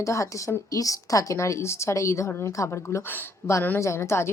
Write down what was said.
তো হাতের সামনে ইস্ট থাকে না, আর ইস্ট ছাড়া এই ধরনের খাবারগুলো বানানো যায় না। তো আজ।